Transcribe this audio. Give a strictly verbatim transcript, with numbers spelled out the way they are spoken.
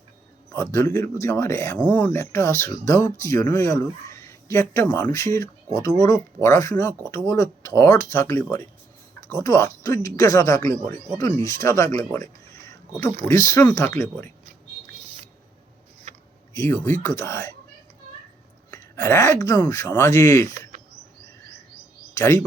ভদ্রলোকের প্রতি আমার এমন একটা শ্রদ্ধাভক্তি জন্মে গেল যে একটা মানুষের কত বড় পড়াশোনা, কত বড় থট থাকলে পরে, কত আত্মজিজ্ঞাসা থাকলে পরে, কত নিষ্ঠা থাকলে পরে, কত পরিশ্রম থাকলে পরে এই অভিজ্ঞতা হয়। আর একদম সমাজের চারিপাশে।